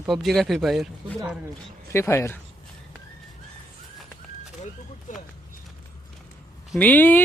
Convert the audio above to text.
PUBG काय free fire? Free fire. Me.